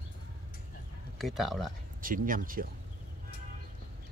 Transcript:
Chế tạo lại. 95 triệu.